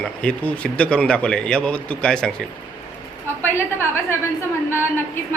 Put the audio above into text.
हे तू सिद्ध करून दाखवलं आहे, याबाबत तू काय सांगशील? पहिलं तर बाबासाहेबांचं म्हणणं नक्कीच.